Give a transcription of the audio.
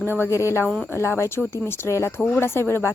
वगैरे लावायची होती. मिस्टर यायला थोडासा वेळ बाकी.